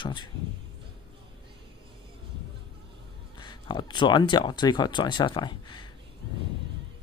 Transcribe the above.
上去。好，转角这一块转下来。